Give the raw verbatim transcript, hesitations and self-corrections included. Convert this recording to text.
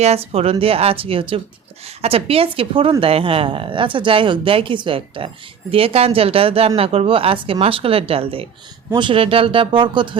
পেঁয়াজ ফোড়ন দিয়ে আজকে হচ্ছে, আচ্ছা পেঁয়াজকে ফোড়ন দেয়, হ্যাঁ আচ্ছা যাই হোক দেয় কিছু একটা দিয়ে কাঞ্জালটা রান্না করব আজকে মাসকলের ডাল দিয়ে। মসুরের ডালটা বরকত।